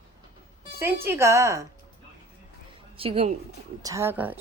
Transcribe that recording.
센치가 지금 작아.